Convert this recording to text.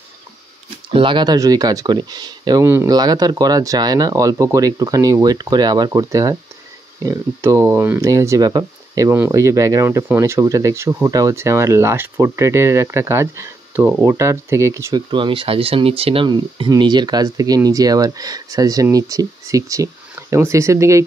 লাগাতার যদি কাজ করি, এবং লাগাতার করা যায় না, অল্প করে একটুখানি ওয়েট করে আবার করতে হয়। তো এই হচ্ছে ব্যাপার। এবং ওই যে ব্যাকগ্রাউন্ডে ফোনে ছবিটা দেখছো, ওটা হচ্ছে আমার লাস্ট পোর্ট্রেটের একটা কাজ। তো ওটার থেকে কিছু একটু আমি সাজেশান নিচ্ছিলাম, নিজের কাজ থেকে নিজে আবার সাজেশান নিচ্ছি, শিখছি। এবং শেষের দিকে।